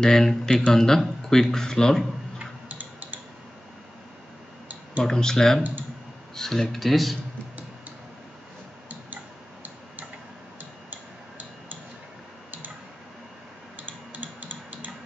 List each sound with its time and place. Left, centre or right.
0.0 s speech: centre
2.3 s tick-tock: right
5.0 s speech: centre
9.1 s tick-tock: right
13.7 s music: right